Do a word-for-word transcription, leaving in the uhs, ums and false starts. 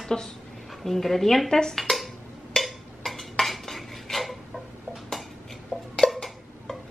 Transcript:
Estos ingredientes.